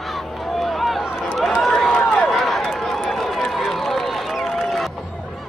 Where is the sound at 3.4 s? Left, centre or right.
Centre.